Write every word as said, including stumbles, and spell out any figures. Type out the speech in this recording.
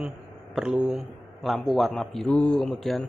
Perlu lampu warna biru, kemudian.